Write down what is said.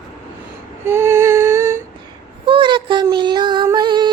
உறக்கமில்லாமல்.